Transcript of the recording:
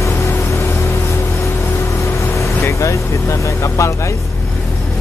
Oke guys, kita naik kapal guys.